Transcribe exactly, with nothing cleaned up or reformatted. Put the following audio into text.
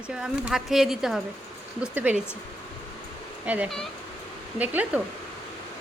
আমি ভাত খাইয়ে দিতে হবে, বুঝতে পেরেছি। এ দেখো, দেখলে তো?